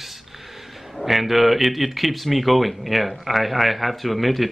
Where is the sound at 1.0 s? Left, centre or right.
Centre.